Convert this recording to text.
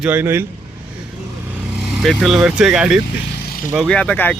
Join होईल पेट्रोलवरच्या गाडीत. बघूया आता काय.